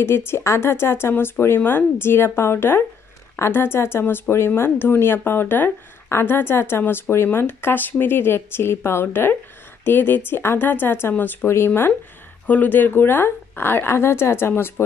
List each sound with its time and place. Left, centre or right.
0.0 s speech: left
12.4 s speech: left